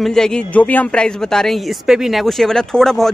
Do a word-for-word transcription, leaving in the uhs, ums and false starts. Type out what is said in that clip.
मिल जाएगी। जो भी हम प्राइस बता रहे हैं इस पे भी नेगोशिएबल है, थोड़ा बहुत।